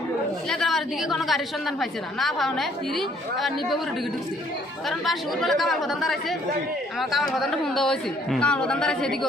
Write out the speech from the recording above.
লেদারবাড়ির দিকে কোনো গাড়ির সন্ধান পাইছে না, না পাও না ফিরি আবার নিব্বাপুরের দিকে ঢুকছে। কারণ বাসুর বলে কামাল প্রধান দাঁড়াইছে, আমার কামাল প্রধানটা ফোন দেওয়া হয়েছে, কামাল প্রধান দাঁড়াইছে এদিকে।